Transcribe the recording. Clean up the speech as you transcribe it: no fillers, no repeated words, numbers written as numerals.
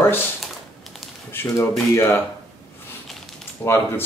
I'm sure there'll be a lot of good